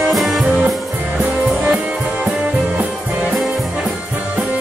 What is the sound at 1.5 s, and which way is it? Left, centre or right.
Music, centre.